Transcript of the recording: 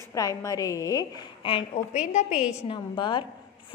Primer A and open the page number.